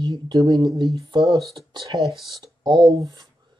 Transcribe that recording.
Doing the first test of